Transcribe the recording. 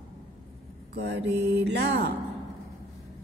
करेला।